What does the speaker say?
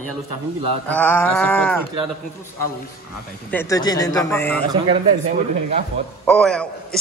E a luz tá vindo de lá, tá? Ah. Essa foto foi tirada contra a luz. Ah, tá entendendo. Tô entendendo também. Achei que era um desenho, vou ligar a foto. Olha,